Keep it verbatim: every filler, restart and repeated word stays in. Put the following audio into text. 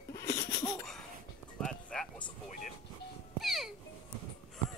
Glad that was avoided.